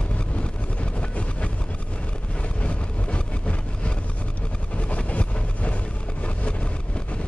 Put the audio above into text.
(no speech)